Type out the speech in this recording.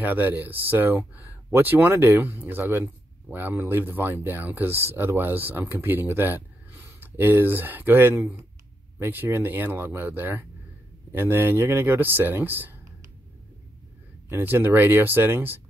How that is. So what you want to do is I'll go ahead and, well, I'm going to leave the volume down because otherwise I'm competing with that, is go ahead and make sure you're in the analog mode there. And then you're going to go to settings, and it's in the radio settings.